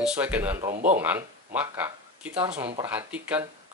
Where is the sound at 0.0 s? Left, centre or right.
Centre.